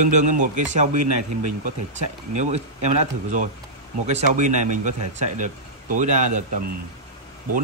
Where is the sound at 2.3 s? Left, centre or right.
Right.